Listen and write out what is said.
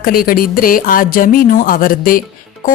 ದಾಖಲೆಗಳಿದ್ರೆ ಆ ಜಮೀನು ಅವರದ್ದೇ.